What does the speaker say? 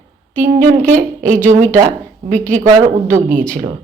তিনজনকে এই জমিটা বিক্রি করার উদ্যোগ নিয়েছিল।